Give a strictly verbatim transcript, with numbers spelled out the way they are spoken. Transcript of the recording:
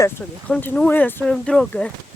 Sobie, kontynuuję swoją drogę.